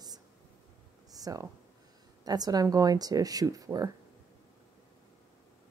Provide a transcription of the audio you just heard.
So that's what I'm going to shoot for.